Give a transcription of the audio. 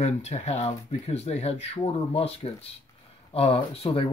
To have, because they had shorter muskets, so they